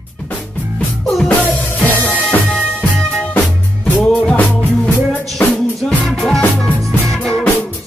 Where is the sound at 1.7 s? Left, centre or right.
Left.